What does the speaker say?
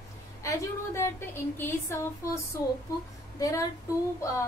As you know that in case of soap there are two